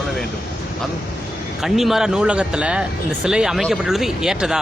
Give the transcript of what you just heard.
வேண்டும். கன்னிமாரா நூலகத்தில் இந்த சிலை அமைக்கப்பட்டுள்ளது ஏற்றதா?